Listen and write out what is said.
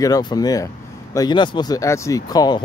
It out from there. Like, you're not supposed to actually call.